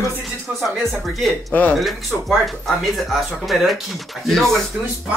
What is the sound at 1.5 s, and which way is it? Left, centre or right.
Speech, left.